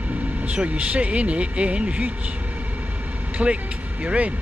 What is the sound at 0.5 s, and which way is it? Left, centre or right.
Speech, right.